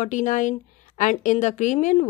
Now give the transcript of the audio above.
1849 and in the Crimean.